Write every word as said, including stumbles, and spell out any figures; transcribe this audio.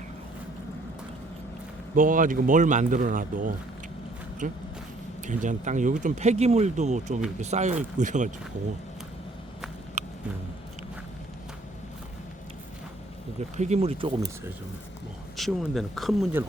먹어가지고 뭘 만들어놔도, 응? 괜찮은 땅. 여기 좀 폐기물도 좀 이렇게 쌓여 있고 이래가지고, 음. 이게 폐기물이 조금 있어요. 좀 뭐 치우는 데는 큰 문제는.